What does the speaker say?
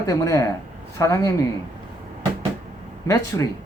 때문에 사장님이 매출이.